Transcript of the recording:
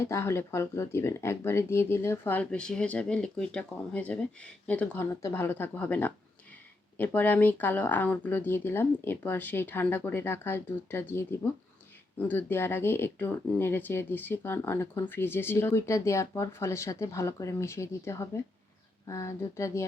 তাহলে ফলগুলো দিবেন। একবারে দিয়ে দিলে ফল বেশি হয়ে যাবে, লিকুইডটা কম হয়ে যাবে, যেহেতু ঘনত্ব ভালো থাকবে হবে না। এরপরে আমি কালো আঙুরগুলো দিয়ে দিলাম। এরপর সেই ঠান্ডা করে রাখা দুধটা দিয়ে দিব। দুধ দেওয়ার আগে একটু নেড়ে চেড়ে দিচ্ছি, কারণ অনেকক্ষণ ফ্রিজে ছিল। লিকুইডটা দেওয়ার পর ফলের সাথে ভালো করে মিশিয়ে দিতে হবে। দুধটা দেওয়ার।